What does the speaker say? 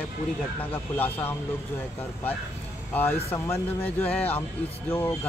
पूरी घटना का खुलासा हम लोग जो है कर पाए। इस संबंध में जो है हम इस जो।